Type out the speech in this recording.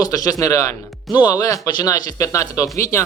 Просто щось нереальне. Ну але починаючи з 15 квітня.